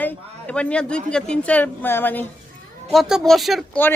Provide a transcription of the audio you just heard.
এবার নিয়ে 2 থেকে 3-4 মানে কত বছর পরে।